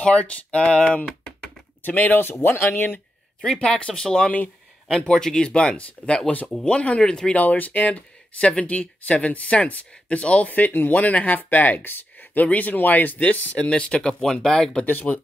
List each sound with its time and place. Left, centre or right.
0.0 s speech: left
1.8 s speech: left
2.4 s speech: left
3.6 s speech: centre; by 8.0 s left
8.4 s speech: left
13.7 s speech: left
14.9 s speech: left